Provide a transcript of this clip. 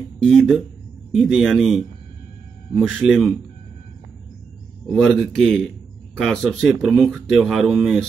ईद। ईद यानी मुस्लिम वर्ग के का सबसे प्रमुख त्योहारों में।